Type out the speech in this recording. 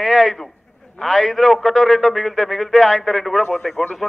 5, ఆ 5లో ఒక్కటో రెండో మిగిలితే ఆయనతో 2 కూడా పోతాయి. గొండు.